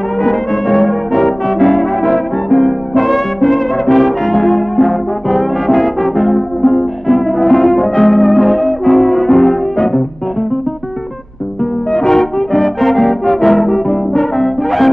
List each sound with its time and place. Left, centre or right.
0.2 s brass instrument: centre
11.9 s music: centre
12.4 s brass instrument: centre